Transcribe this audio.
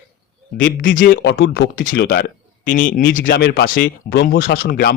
দেবদ্বিজে অটুট ভক্তি ছিল তার। তিনি নিজ গ্রামের পাশে ব্রহ্মশাসন গ্রাম।